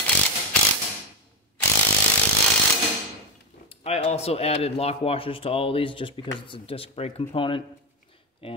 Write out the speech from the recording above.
I also added lock washers to all of these just because it's a disc brake component.